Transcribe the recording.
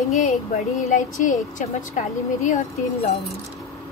एक बड़ी इलायची, 1 चम्मच काली मिरी और 3 लौंग।